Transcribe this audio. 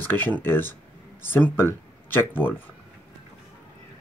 Discussion is simple check valve.